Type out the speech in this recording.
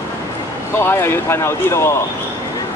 拖鞋又要褪後啲咯喎。